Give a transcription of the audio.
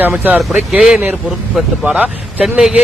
அமைச்சராக இருக்கக்கூடிய கே.ஏ. நேரு பொறுப்பேற்றுப்பாரா? சென்னையே.